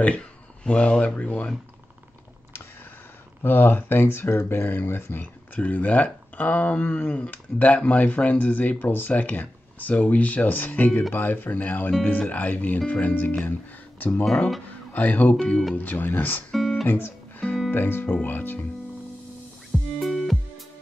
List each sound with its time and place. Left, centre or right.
0.7 s speech: centre
3.4 s speech: left
13.9 s a sound: left
14.7 s speech: left
16.5 s guitar: centre
16.8 s speech: left
20.0 s music: centre